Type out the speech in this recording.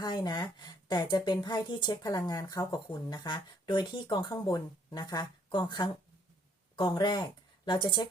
พ่นะ แต่จะเป็นไพ่ที่เช็คพลังงานเขากับคุณนะคะ โดยที่กองข้างบนนะคะ กองแรก เราจะเช็ค